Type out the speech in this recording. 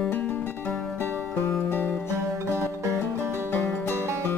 (no speech)